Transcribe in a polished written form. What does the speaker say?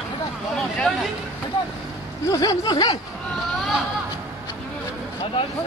Güzel.